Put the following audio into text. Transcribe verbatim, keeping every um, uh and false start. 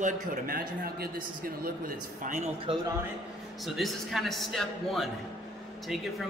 Flood coat. Imagine how good this is gonna look with its final coat on it. So this is kind of step one. Take it from